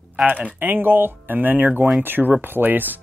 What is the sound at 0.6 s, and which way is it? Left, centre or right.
Speech, right.